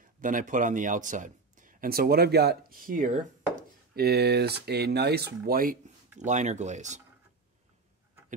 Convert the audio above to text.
Then I put on the outside. And so what I've got here is a nice white liner glaze. It